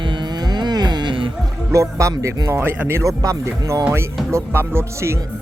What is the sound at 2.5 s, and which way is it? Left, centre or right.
Speech, right.